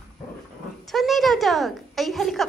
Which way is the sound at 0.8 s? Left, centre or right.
Centre.